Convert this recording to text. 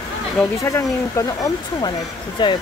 여기 사장님 거는 엄청 많아요. 부자예요.